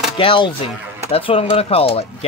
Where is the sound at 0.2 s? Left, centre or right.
Left.